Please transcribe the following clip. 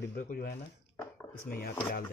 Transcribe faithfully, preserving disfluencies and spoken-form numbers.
डिब्बे को जो है ना इसमें यहाँ पे डाल दें।